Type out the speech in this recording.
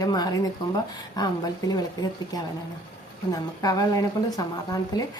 മാറി നിൽക്കുമ്പോൾ ആ അമ്പലത്തിൽ വിളക്ക് കത്തിക്കാവനാണ്. അപ്പം നമുക്ക് അവളുള്ളതിനെ കൊണ്ട് സമാധാനത്തിൽ.